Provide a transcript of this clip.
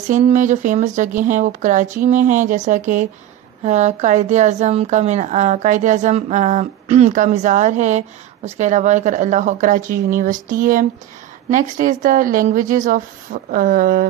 सिंध में जो फेमस जगह हैं वो कराची में हैं, जैसा कि कायदे आज़म का मज़ार है। उसके अलावा एक लाहौर कराची यूनिवर्सिटी है। Next is the languages of।